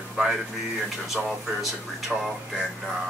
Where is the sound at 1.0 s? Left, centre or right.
Centre.